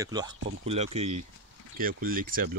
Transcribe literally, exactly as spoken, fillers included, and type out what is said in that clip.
ياكلوا حقهم، كلها كي كياكل اللي كتاب.